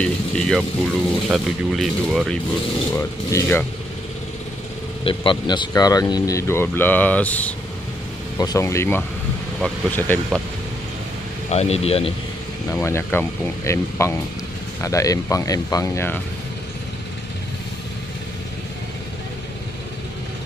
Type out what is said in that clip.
31 Juli 2023. Tepatnya sekarang ini 12.05 waktu setempat. Ini dia nih, namanya Kampung Empang. Ada empang-empangnya.